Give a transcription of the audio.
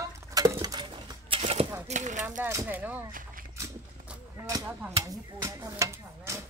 ถังที่อยู่น้ำได้ไปไหนเนาะ ไม่ว่าจะเอาถังไหนที่ปูนะถ้าไม่มีถังนะ